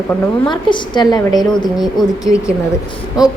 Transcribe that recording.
കൊണ്ടുപോകുമാർക്ക് ഇഷ്ടമല്ല എവിടെയെങ്കിലും ഒതുക്കി വെക്കുന്നത്.